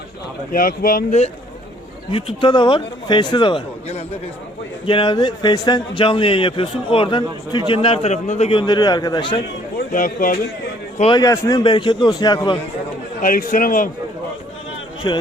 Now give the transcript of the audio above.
Yakup abim de YouTube'da da var, Face'te de var. Genelde Facebook. Genelde Face'ten canlı yayın yapıyorsun. Oradan Türkiye'nin her tarafında da gönderiyor arkadaşlar. Yakup abi. Kolay gelsin diyelim, bereketli olsun Yakup abi. Aleykümselam abi. Şöyle.